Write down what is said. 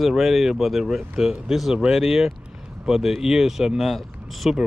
The red ear, but this is a red ear, but the ears are not super.